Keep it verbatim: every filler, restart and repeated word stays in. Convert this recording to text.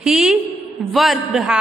He worked.